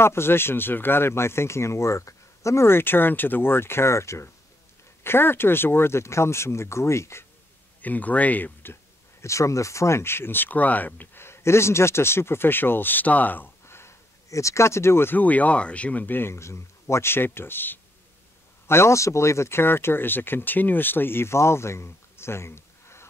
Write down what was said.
Propositions have guided my thinking and work. Let me return to the word character. Character is a word that comes from the Greek, engraved. It's from the French, inscribed. It isn't just a superficial style. It's got to do with who we are as human beings and what shaped us. I also believe that character is a continuously evolving thing.